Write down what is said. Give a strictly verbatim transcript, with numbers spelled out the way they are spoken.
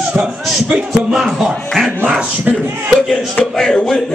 To speak to my heart, and my spirit begins to bear witness.